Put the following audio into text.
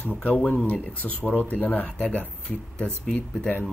مكون من الاكسسوارات اللي أنا هحتاجها في التثبيت بتاع.